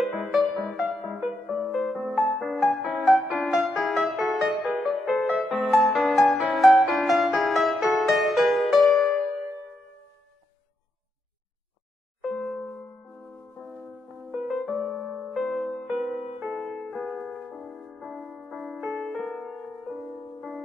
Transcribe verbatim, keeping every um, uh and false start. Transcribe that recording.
(no speech)